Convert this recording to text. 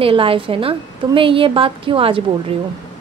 Life है ना, तो मैं ये बात क्यों आज बोल रही हूँ?